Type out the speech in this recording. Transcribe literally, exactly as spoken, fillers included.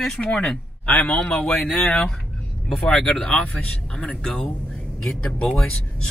This morning. I am on my way now. Before I go to the office, I'm gonna go get the boys.